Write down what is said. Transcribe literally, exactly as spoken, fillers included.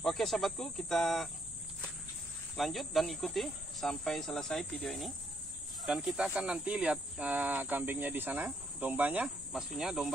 Oke sahabatku, kita lanjut dan ikuti sampai selesai video ini. Dan kita akan nanti lihat uh, kambingnya di sana, dombanya, maksudnya domba.